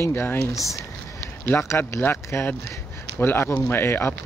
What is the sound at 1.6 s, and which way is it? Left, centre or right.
Speech, left.